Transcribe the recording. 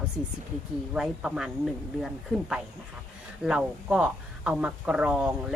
40 ดีกรีไว้ประมาณ 1 เดือนขึ้นไปนะคะ เราก็เอามากรอง